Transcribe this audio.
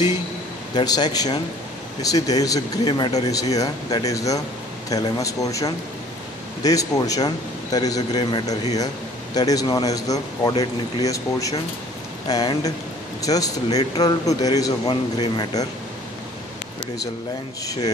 See that section, you see there is a gray matter is here, that is the thalamus portion. This portion, there is a gray matter here, that is known as the caudate nucleus portion, and just lateral to there is a one gray matter, it is a lens shape.